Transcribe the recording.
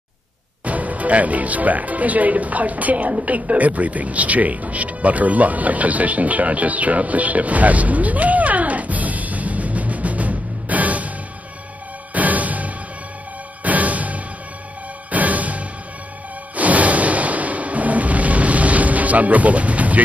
Annie's back. He's ready to party on the big boat. Everything's changed, but her luck I've positioned charges throughout the ship. Hasn't. Man! Sandra Bullock,